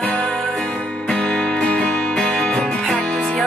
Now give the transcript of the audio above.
Packed.